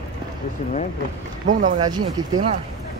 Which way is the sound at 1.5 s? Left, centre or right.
Right.